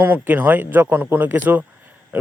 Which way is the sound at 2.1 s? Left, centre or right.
Right.